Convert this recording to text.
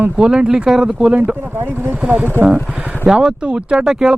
Coolant leak ಆಗಿರೋದು, coolant. ಗಾಡಿ ಬಿದ್ದೈತಲ್ಲ ಅದಕ್ಕೆ. ಯಾವತ್ತು ಹುಚ್ಚಾಟ.